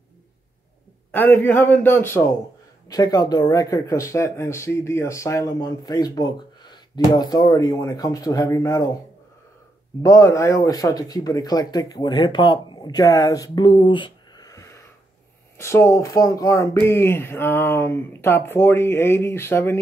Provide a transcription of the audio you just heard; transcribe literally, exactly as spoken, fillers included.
And if you haven't done so, check out the Record, Cassette, and C D Asylum on Facebook, the authority when it comes to heavy metal. But I always try to keep it eclectic with hip-hop, jazz, blues, soul, funk, R and B, um, top forty, eighty, seventy.